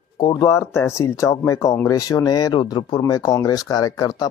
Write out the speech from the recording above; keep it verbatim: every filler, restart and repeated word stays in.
कोटद्वार तहसील चौक में कांग्रेसियों ने, रुद्रपुर में कांग्रेस कार्यकर्ता।